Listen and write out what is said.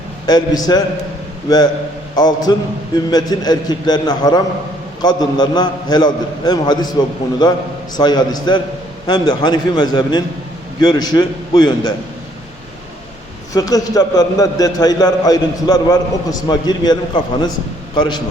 Elbise ve altın ümmetin erkeklerine haram, kadınlarına helaldir. Hem hadis ve bu konuda sahih hadisler hem de Hanefi mezhebinin görüşü bu yönde. Fıkıh kitaplarında detaylar, ayrıntılar var. O kısma girmeyelim, kafanız karışmasın.